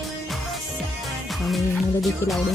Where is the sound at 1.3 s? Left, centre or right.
Centre.